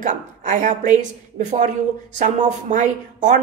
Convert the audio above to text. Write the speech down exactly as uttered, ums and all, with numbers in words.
Come. I have placed before you some of my own.